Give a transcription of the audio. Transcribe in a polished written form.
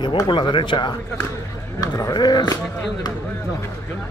Llevó con la derecha. Otra vez.